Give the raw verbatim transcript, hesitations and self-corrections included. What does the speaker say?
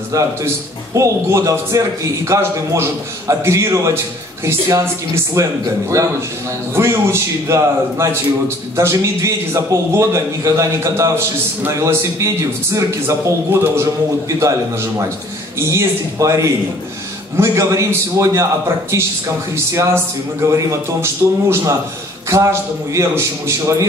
Да, то есть полгода в церкви, и каждый может оперировать христианскими сленгами. Выучить, да? Выучить, да, знаете, вот даже медведи за полгода, никогда не катавшись на велосипеде, в цирке за полгода уже могут педали нажимать и ездить по арене. Мы говорим сегодня о практическом христианстве, мы говорим о том, что нужно каждому верующему человеку.